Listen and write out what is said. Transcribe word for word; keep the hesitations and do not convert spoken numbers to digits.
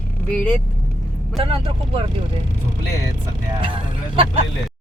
वेळेत तर नंतर खूप गर्दी होते. झोपले आहेत सध्या. सगळे झोपलेले.